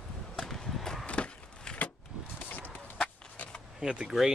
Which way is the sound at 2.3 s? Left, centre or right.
Left.